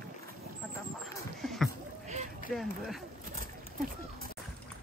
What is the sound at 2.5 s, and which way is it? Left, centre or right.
Speech, centre.